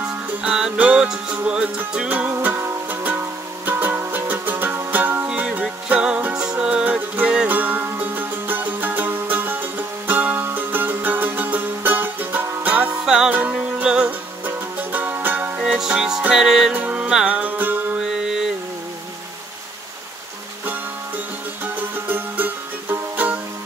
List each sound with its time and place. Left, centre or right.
0.4 s music: centre
15.6 s music: centre
16.7 s music: centre
17.9 s music: centre
21.9 s music: right